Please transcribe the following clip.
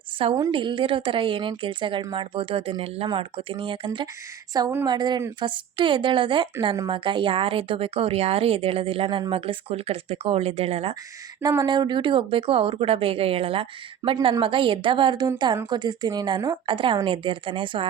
Sound ಇಲ್ದಿರೋ ಥರ ಏನೇನು ಕೆಲಸಗಳು ಮಾಡ್ಬೋದು ಅದನ್ನೆಲ್ಲ ಮಾಡ್ಕೋತೀನಿ. ಯಾಕಂದರೆ ಸೌಂಡ್ ಮಾಡಿದ್ರೆ ಫಸ್ಟು ಎದ್ದೇಳೋದೇ ನನ್ನ ಮಗ. ಯಾರು ಎದ್ದೋಬೇಕೋ ಅವ್ರು ಯಾರೂ ಎದ್ದೇಳೋದಿಲ್ಲ. ನನ್ನ ಮಗಳು ಸ್ಕೂಲ್ ಕಳಿಸ್ಬೇಕು, ಅವಳು ಎದ್ದೇಳಲ್ಲ. ನಮ್ಮ ಮನೆಯವ್ರು ಡ್ಯೂಟಿಗೆ ಹೋಗಬೇಕು, ಅವ್ರು ಕೂಡ ಬೇಗ ಏಳಲ್ಲ. ಬಟ್ ನನ್ನ ಮಗ ಎದ್ದಬಾರ್ದು ಅಂತ ಅನ್ಕೋತಿರ್ತೀನಿ ನಾನು, ಆದರೆ ಅವನು ಎದ್ದಿರ್ತಾನೆ. ಸೊ.